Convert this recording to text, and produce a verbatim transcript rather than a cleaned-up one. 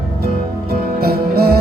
But